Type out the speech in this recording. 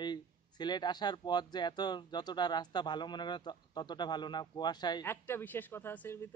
এই সিলেট আসার পথ যে এত যতটা রাস্তা ভালো মনে করেন ততটা ভালো না, কুয়াশায়। একটা বিশেষ কথা আছে এর ভিতরে।